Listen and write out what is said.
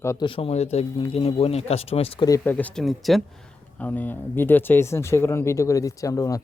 কত সময় একদিন তিনি বোন কাস্টমাইজ করে এই প্যাকেজটি নিচ্ছেন। উনি ভিডিও চেয়েছেন, সে কারণে ভিডিও করে দিচ্ছি আমরা ওনাকে।